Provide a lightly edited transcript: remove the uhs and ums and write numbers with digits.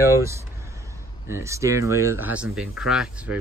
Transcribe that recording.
Steering wheel hasn't been cracked, very